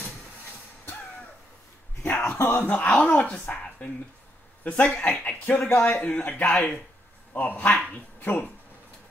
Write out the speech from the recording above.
Yeah, I don't know what just happened. The second I killed a guy, and a guy behind me killed me.